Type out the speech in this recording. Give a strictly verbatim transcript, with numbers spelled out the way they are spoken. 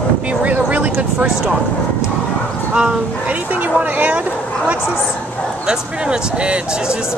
Be re- a really good first dog. Um, anything you want to add, Alexis? That's pretty much it. She's just